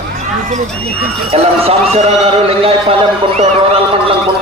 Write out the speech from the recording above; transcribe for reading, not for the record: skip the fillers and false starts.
LM Sambasivarao గారు, Lingayapalem, Guntur rural మండలం, గుంటూరు.